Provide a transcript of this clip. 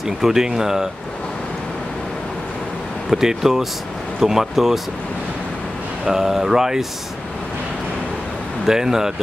Including potatoes, tomatoes, rice, then